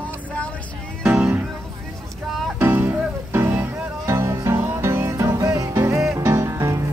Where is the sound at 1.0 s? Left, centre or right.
Centre.